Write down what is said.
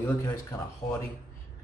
Yellow carrot's kind of hearty.